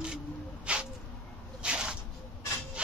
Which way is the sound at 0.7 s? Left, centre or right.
Centre.